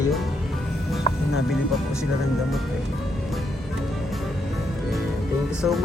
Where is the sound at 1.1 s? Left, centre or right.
Left.